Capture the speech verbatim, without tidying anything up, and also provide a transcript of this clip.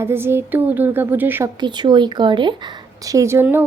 দাদা যেহেতু দুর্গাপুজোর সব কিছু ওই করে, সেই জন্য।